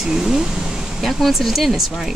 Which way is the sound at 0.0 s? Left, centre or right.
Centre.